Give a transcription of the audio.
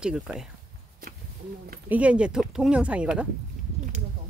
찍을 거예요. 이게 이제 동영상이거든.